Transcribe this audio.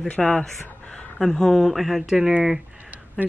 The class. I'm home, I had dinner. I